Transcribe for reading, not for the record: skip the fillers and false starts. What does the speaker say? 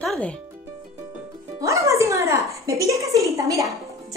Tarde. Hola, Guacimara. Me pillas casi lista, mira.